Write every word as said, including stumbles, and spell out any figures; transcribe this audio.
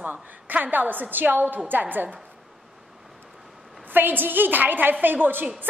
么？看到的是焦土战争，飞机一台一台飞过去。